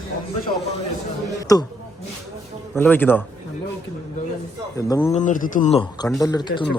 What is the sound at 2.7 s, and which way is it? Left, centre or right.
Speech, centre.